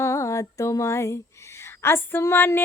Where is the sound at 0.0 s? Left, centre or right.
Left.